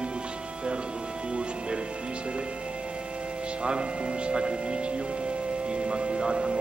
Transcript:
Servus tuus Melchisedec, sanctum sacrificium immaculatam.